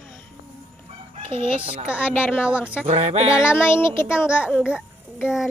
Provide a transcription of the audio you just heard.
Oke guys, ke Dharmawangsa. Udah lama ini kita nggak.